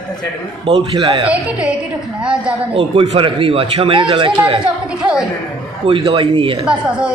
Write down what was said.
बहुत खिलाया? एक ही तो खिलाया, ज़्यादा नहीं। और कोई फर्क नहीं हुआ? 6 महीने दवाई खिलाया? जो आपको दिखाया वही। कोई दवाई नहीं है? बस बस।